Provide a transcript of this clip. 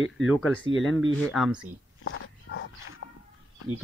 Local CLN भी है, आमसी। ये।